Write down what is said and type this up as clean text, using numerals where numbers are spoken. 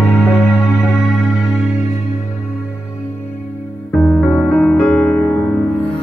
(no speech)